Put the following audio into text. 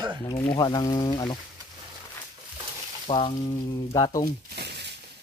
Nangunguha ng ano, panggatong.